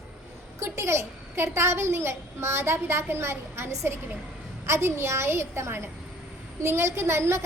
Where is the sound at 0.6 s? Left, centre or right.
Right.